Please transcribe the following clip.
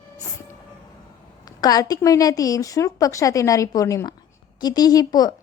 कार्तिक महिन्यातील शुक्ल पक्षात येणारी पौर्णिमा कितीही.